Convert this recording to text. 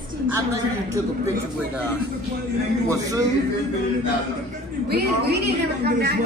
I think you took a picture with Sue. We didn't ever come down.